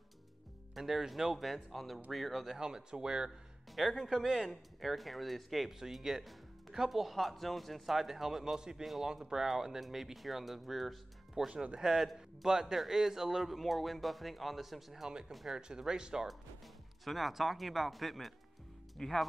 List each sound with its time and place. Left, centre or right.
0.7 s speech: centre
2.5 s speech: centre
4.0 s speech: centre
11.3 s speech: right
11.9 s a man's voice: centre
15.0 s speech: centre
17.0 s speech: centre
19.0 s speech: centre